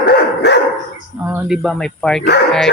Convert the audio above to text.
Oh, di ba may parking area.